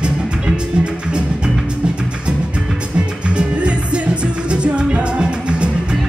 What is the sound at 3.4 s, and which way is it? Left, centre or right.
Music, right.